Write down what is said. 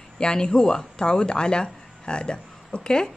يعني هو، تعود على هذا. Okay.